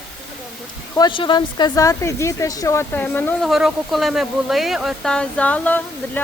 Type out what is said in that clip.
Хочу вам сказати, діти, що от минулого року, коли ми були, ота зала для